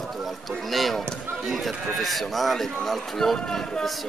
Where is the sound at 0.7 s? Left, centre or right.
Centre.